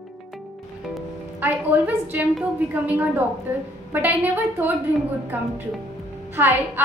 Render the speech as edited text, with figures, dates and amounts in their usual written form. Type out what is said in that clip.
I always dreamt of becoming a doctor, but I never thought dream would come true. Hi,